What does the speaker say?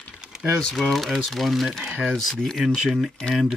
as well as one that has the engine and